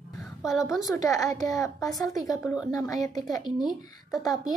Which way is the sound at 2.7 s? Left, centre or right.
Centre.